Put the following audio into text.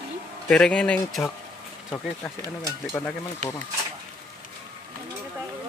Piringe ning jok. Joke kasih anu kan, di kontake mang go, Mang.